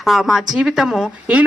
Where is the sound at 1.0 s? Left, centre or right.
Right.